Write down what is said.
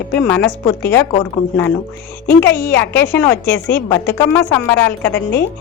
చెప్పి మనస్ఫూర్తిగా కోరుకుంటున్నాను. ఇంకా ఈ అకేషన్ వచ్చేసి బతుకమ్మ సంబరాలు కదండి.